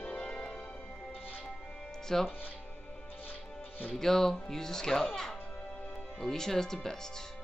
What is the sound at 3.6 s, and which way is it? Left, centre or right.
Music, left.